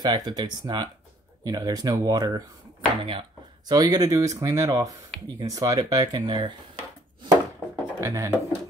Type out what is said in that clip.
Fact that there's not, you know, there's no water coming out. So all you got to do is clean that off. You can slide it back in there and then